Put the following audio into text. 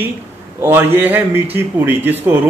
और ये है मीठी पूड़ी, जिसको।